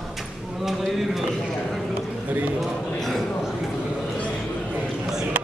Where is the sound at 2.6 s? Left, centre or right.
Centre.